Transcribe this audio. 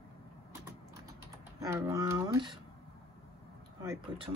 Around. I put too